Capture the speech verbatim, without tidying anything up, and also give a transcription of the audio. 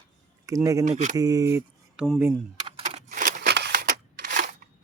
Kinne kinne kisit tumbin.